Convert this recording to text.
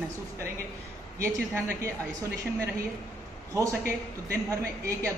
महसूस करेंगे। ये चीज़ ध्यान रखिए, आइसोलेशन में रहिए, हो सके तो दिन भर में एक या